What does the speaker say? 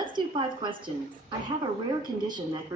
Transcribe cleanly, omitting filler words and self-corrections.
Let's do 5 questions. I have a rare condition that